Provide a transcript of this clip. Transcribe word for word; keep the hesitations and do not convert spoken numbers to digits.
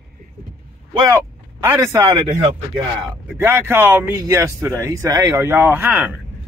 Well, I decided to help the guy out. The guy called me yesterday. He said, hey, are y'all hiring?